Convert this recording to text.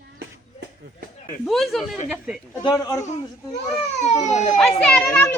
দুইজনের গেছে। ধর, আর কোন তুই। ওই স্যার।